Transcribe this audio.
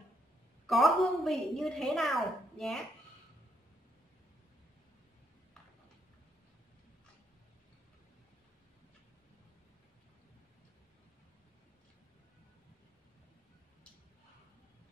có hương vị như thế nào nhé.